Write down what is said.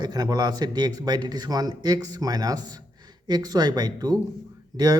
এখানে বলা আছে dx by DT সমান x minus x y by two, dy.